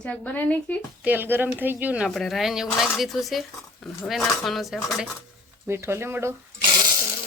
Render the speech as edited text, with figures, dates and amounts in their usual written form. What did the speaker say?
શાક બનાવી નાખી. તેલ ગરમ થઈ ગયું ને આપણે રાઈને એવું નાખી દીધું છે અને હવે નાખવાનો છે આપણે મીઠો લીમડો.